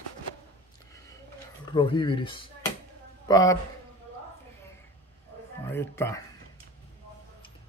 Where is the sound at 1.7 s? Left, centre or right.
Centre.